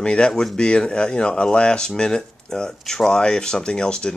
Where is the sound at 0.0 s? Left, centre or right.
Centre.